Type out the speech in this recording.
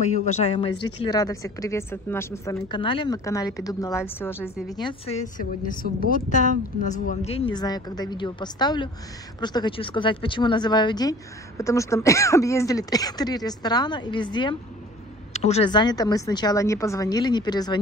Мои уважаемые зрители, рада всех приветствовать на нашем с вами канале, на канале Пидубна Лайф, все о жизни Венеции. Сегодня суббота, назву вам день, не знаю, когда видео поставлю. Просто хочу сказать, почему называю день, потому что мы объездили три ресторана и везде уже занято. Мы сначала не позвонили, не перезвонили.